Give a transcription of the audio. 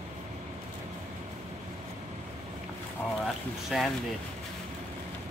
Oh, that's insanity.